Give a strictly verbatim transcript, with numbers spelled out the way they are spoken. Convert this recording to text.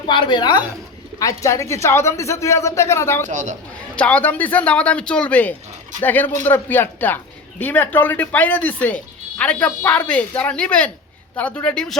পারবে না? আচ্ছা, এটা কি চাওয়া দাম দিছে দুই হাজার টাকা না দাম? চাওয়া দাম। চাওয়া দাম দিচ্ছেন, দামাদামি চলবে। দেখেন বন্ধুরা, পিয়ারটা ডিম একটা অলরেডি পাইরে দিছে, আরেকটা পারবে। যারা নিবেন তারা দুটো ডিম।